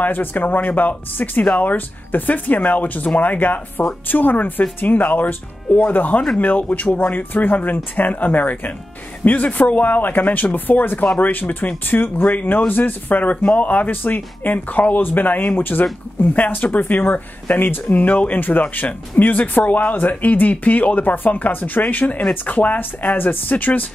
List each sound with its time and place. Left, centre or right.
0.0 s speech: left